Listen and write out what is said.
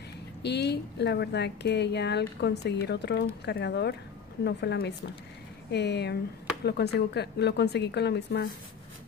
Y la verdad que ya al conseguir otro cargador no fue la misma. Lo conseguí con la misma.